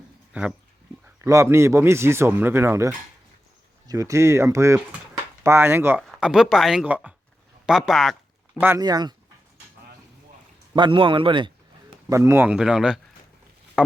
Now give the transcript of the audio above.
นะครับ รอบนี้บ่มีสีสมแล้วพี่น้องเด้อ อยู่ที่อำเภอ ป่าหยังเกาะอำเภอป่าหยังเกาะ ป่าปากบ้านอิหยัง บ้านม่วงมันบ่นี่ บ้านม่วงพี่น้องเด้อ